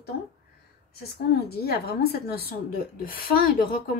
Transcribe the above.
C'est ce qu'on nous dit, il y a vraiment cette notion de fin et de recommencement.